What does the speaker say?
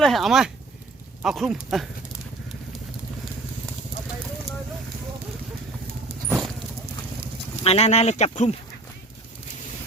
เลยเอามา เอาคลุม อันนั้นเลยจับคลุม